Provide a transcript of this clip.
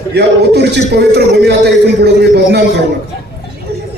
या ओतूरची पवित्र भूमी आता इथून पुढे तुम्ही बदनाम करू नका.